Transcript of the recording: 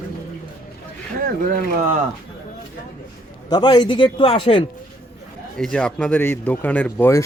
দাদা এইদিকে একটু আসেন। এই যে আপনাদের এই দোকানের বয়স।